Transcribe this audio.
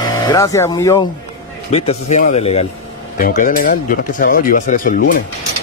Gracias, un millón. ¿Viste? Eso se llama delegar. Tengo que delegar. Yo no es que sea vago, yo iba a hacer eso el lunes.